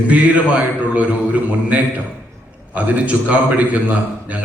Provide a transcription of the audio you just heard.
ഗംഭീരമായിട്ടുള്ളൊരു മുന്നേറ്റം, അതിന് ചുക്കാൻ പിടിക്കുന്ന ഞങ്ങൾ.